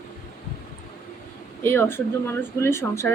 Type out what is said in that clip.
এই অসহ্য মানুষগুলি সংসারে।